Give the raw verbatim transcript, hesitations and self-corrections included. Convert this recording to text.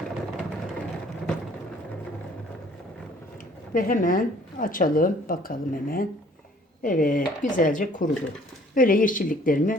Ve hemen açalım, bakalım hemen. Evet, güzelce kurudu. Böyle yeşilliklerimi.